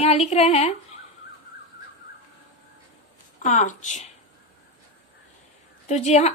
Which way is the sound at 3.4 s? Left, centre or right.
Left.